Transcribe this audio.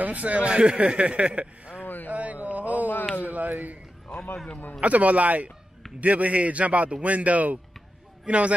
I'm saying like, I ain't gonna hold you, like, all my good memories. I'm talking about like dip a head, jump out the window. You know what I'm